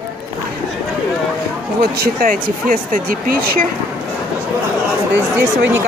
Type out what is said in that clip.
Вот, читайте, Феста ди Пичи. Да здесь вы никогда.